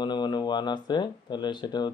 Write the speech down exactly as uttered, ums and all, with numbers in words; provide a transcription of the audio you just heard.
মনে মনে ওয়ান আছে, তাহলে সেটা।